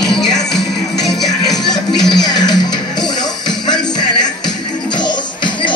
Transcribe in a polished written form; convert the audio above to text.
Ella es la piña. 1, manzana. 2,